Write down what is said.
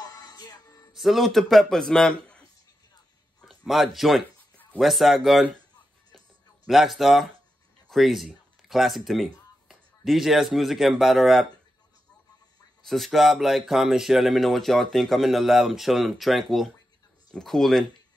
Salute to Peppers, man. My joint. Westside Gunn. Black Star. Crazy. Classic to me. DJS Music and Battle Rap. Subscribe, like, comment, share. Let me know what y'all think. I'm in the lab. I'm chilling. I'm tranquil. I'm cooling.